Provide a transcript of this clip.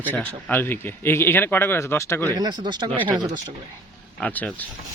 আচ্ছা, আরভিকে এখানে কটা করে আছে? 10টা করে? এখানে আছে 10টা করে, এখানে আছে 10টা করে। আচ্ছা আচ্ছা।